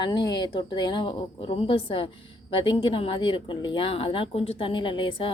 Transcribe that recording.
தண்ணி தொட்டுது, ஏன்னா ரொம்ப வதங்கின மாதிரி இருக்கும் இல்லையா, அதனால் கொஞ்சம் தண்ணியில் லேசாக.